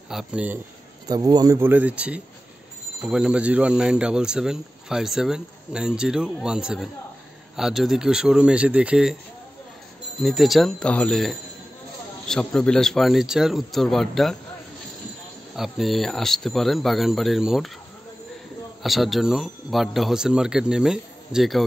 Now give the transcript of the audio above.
আপনি তবুও আমি বলে দিচ্ছি, মোবাইল নাম্বার 01977579017। আর যদি কেউ শোরুমে এসে দেখে নিতে চান তাহলে স্বপ্নবিলাস ফার্নিচার, উত্তর বাড্ডা, আপনি আসতে পারেন বাগানবাড়ির মোড়। আসার জন্য বাড্ডা হোসেন মার্কেট নেমে যে কাউ।